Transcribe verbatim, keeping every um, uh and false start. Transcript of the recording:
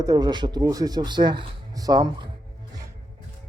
Вже що труситься все сам.